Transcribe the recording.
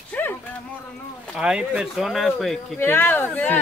Hay personas pues que Cuidado, cuidado.